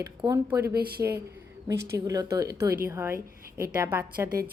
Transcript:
কোন পরিবেশে মিষ্টিগুলো তৈরি হয়, এটা বাচ্চাদের।